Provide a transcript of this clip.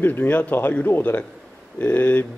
Bir dünya tahayyülü olarak.